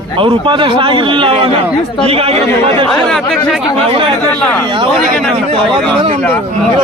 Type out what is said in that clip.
ಅವ್ರು ಉಪಾಧ್ಯಕ್ಷ ಆಗಿರ್ಲಿಲ್ಲ ಅವಾಗ, ಈಗ ಆಗಿರೋದು ಉಪಾಧ್ಯಕ್ಷ. ಅಧ್ಯಕ್ಷ ಆಗಿ ಪಾಸ್ ಮಾಡಿದ್ರಲ್ಲ, ಅವರಿಗೆ.